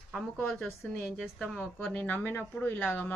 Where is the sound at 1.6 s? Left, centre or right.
Centre.